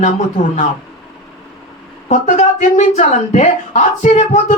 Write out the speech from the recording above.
నమ్ముతూ ఉన్నావు. కొత్తగా జన్మించాలంటే ఆశ్చర్యపోతు.